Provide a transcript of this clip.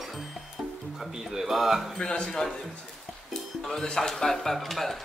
快闭嘴吧！非常欣赏你的勇气。我们再下去拜拜拜拜两下。